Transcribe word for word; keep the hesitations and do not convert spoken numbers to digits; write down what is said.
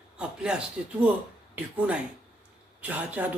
आपले अस्तित्व टिकून आहे. चहाच्या.